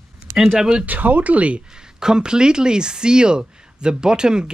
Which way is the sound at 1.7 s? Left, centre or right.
Centre.